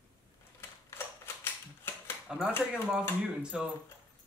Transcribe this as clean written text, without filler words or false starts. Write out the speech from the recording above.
I'm not taking them off mute until.